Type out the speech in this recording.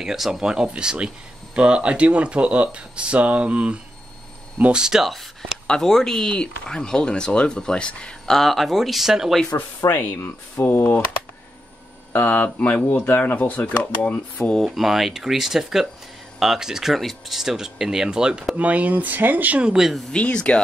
At some point, obviously, but I do want to put up some more stuff. I'm holding this all over the place. I've already sent away for a frame for my award there, and I've also got one for my degree certificate, because it's currently still just in the envelope. My intention with these guys